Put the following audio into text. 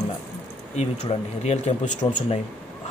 ఇవి చూడండి, రియల్ కెంపు స్టోన్స్ ఉన్నాయి.